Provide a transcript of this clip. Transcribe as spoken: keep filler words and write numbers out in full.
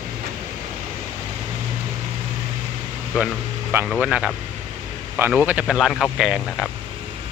ส่วนฝั่งนู้นนะครับ ฝั่งนู้นก็จะเป็นร้านข้าวแกงนะครับ